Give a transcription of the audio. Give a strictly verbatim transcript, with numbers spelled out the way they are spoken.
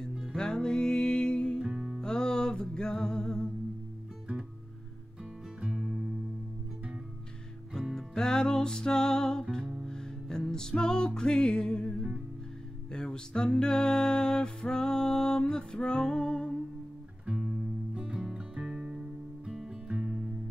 In the valley of the gun. When the battle stopped and the smoke cleared, there was thunder from the throne.